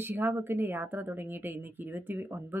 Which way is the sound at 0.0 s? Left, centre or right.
Right.